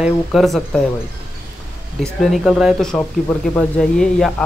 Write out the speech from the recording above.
है वो कर सकता है भाई। डिस्प्ले निकल रहा है तो शॉपकीपर के पास जाइए या।